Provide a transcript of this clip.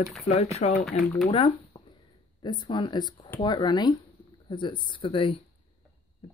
Floetrol and water. This one is quite runny because it's for the